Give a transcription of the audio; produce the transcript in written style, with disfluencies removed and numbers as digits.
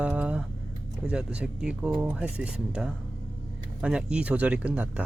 의자도 제끼고 할 수 있습니다. 만약 이 조절이 끝났다.